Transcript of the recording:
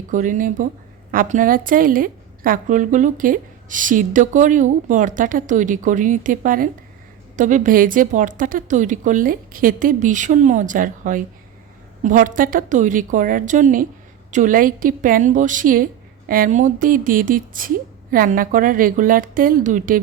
করে নেব। আপনারা চাইলে কাঁকরোলগুলোকে সিদ্ধ করেও ভর্তাটা তৈরি করে নিতে পারেন, তবে ভেজে ভর্তাটা তৈরি করলে খেতে ভীষণ মজার হয়। ভর্তাটা তৈরি করার জন্যে চুলায় একটি প্যান বসিয়ে এর মধ্যেই দিয়ে দিচ্ছি রান্না করা রেগুলার তেল 2।